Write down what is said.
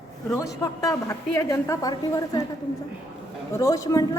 रोष फक्त भारतीय जनता पार्टीवरच आहे का तुमचा रोष म्हटलं?